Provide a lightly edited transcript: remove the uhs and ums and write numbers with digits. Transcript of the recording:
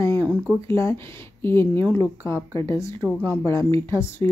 उनको खिलाएं। ये न्यू लुक का आपका डेजर्ट होगा, बड़ा मीठा स्वीट।